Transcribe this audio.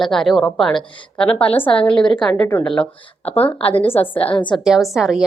കാര്യം ഉറപ്പാണ്. കാരണം പല സ്ഥലങ്ങളിലും ഇവർ കണ്ടിട്ടുണ്ടല്ലോ. അപ്പോൾ അതിന്റെ സത്യാവസ്ഥ അറിയാൻ.